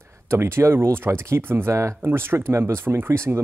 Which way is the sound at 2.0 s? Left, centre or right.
Right.